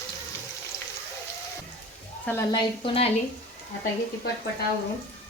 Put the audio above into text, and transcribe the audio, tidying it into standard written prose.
चला, लाईट पण आली. आता घेते पटपट आवरून.